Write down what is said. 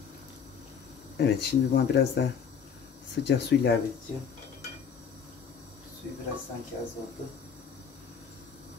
Evet, şimdi buna biraz daha sıcak su ilave edeceğim. Suyu biraz sanki az oldu.